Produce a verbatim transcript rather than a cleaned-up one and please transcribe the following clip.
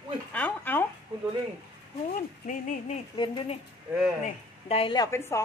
เอาเอา คุณตัวนึง คุณนี่นี่นี่เรียนอยู่นี่ เออ นี่ได้แล้วเป็นสอง